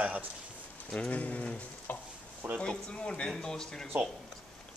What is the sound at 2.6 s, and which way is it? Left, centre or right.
Speech, left.